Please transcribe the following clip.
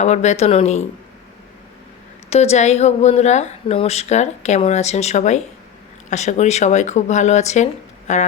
আবার বেতনও নেই। তো যাই হোক বন্ধুরা, নমস্কার, কেমন আছেন সবাই? আশা করি সবাই খুব ভালো আছেন। আর